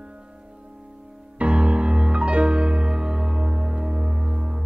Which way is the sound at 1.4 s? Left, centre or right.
Right.